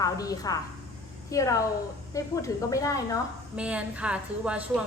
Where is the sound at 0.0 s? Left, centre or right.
Centre.